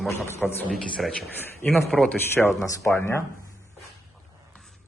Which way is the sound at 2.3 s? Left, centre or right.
Left.